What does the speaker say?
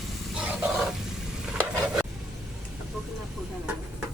အဖိကနၣ်ဖိတၢ်လီၤ.